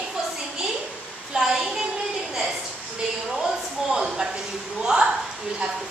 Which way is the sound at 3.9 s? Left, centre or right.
Centre.